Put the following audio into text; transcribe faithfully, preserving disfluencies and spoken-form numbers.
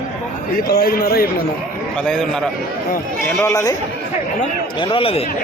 ఇది పదహైదున్నర చెప్పినాను. పదహైదున్నర. ఎన్ని రోజులు అది? ఎన్ని రోజులు అది?